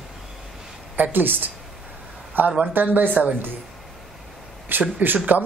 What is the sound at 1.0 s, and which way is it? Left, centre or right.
Speech, right.